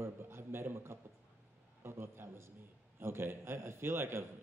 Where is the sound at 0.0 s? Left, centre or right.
Right.